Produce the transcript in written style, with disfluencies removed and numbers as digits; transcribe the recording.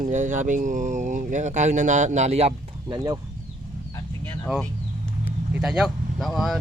Yan sabing, yan ang kahoy na naliyab. Nanyaw. Ating yan, Oh. ating. Kita nyo? Na,